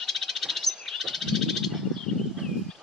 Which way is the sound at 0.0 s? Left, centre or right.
Centre.